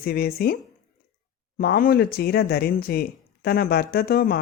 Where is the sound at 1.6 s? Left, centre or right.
Left.